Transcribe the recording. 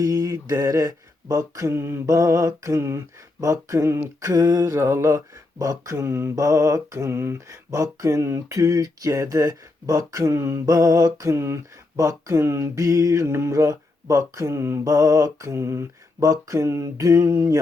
Lidere bakın bakın, bakın krala bakın bakın, bakın Türkiye'de bakın bakın, bakın bir numara bakın bakın, bakın dünya.